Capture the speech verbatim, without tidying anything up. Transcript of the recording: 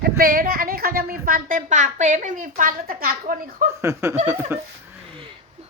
ไอ้เป๋นะอันนี้เขาจะมีฟันเต็มปากเป๋ไม่มีฟันแล้วจะกัดคนอีกคน